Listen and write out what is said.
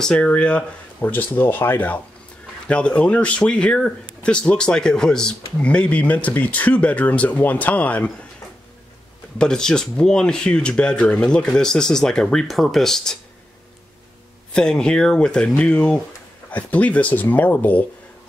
Area or just a little hideout. Now the owner's suite here, this looks like it was maybe meant to be two bedrooms at one time, but it's just one huge bedroom. And look at this, this is like a repurposed thing here with a new, I believe this is marble.